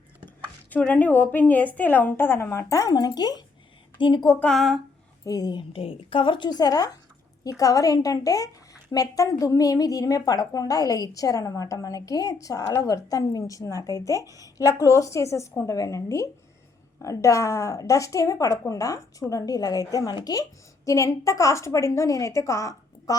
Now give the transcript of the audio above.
చూడండి, ఓపెన్ చేస్తే ఇలా ఉంటుంది అనమాట మనకి. దీనికి ఒక ఇది అంటే కవర్ చూసారా? ఈ కవర్ ఏంటంటే మెత్తని దుమ్ము ఏమి దీని మీద పడకుండా ఇలా ఇచ్చారనమాట మనకి. చాలా వర్త్ అనిపించింది నాకైతే. ఇలా క్లోజ్ చేసేసుకుంటామేనండి, డస్ట్ ఏమీ పడకుండా. చూడండి, ఇలాగైతే మనకి దీని ఎంత కాస్ట్ పడిందో నేనైతే.